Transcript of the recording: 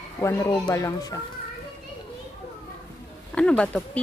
1 ruble lang siya. Ano ba to?